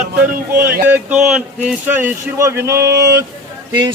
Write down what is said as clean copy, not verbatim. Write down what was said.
70 रुपये, एक, दोन, 380 रुपये विनोद, 300.